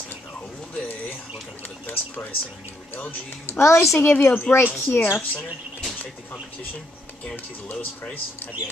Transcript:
Spend the whole day looking for the best price on a new LG. Well, at least they give you a break here. Center, I can check the competition, guarantee the lowest price, have the